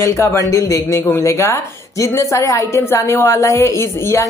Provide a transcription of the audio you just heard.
का बंडल देखने को मिलेगा। जितने सारे आइटम्स आने वाला है इस यंग।